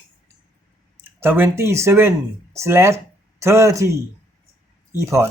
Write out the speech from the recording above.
27/30 ePort.